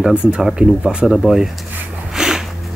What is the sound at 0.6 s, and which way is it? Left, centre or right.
Speech, right.